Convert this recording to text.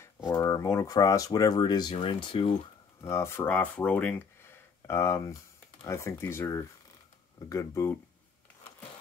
or motocross, whatever it is you're into for off-roading. I think these are a good boot.